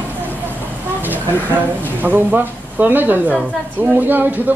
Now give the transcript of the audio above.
हाँ, उम्बा तोरा नहीं चल जाओ। तू मुर्गिया ऐठी तो।